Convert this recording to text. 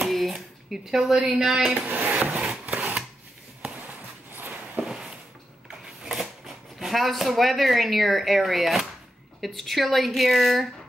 The utility knife. How's the weather in your area? It's chilly here.